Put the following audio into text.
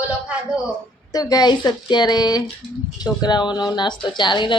તો ગાઈસ, અત્યારે છોકરાઓનો નાસ્તો ચાલી રહ્યો.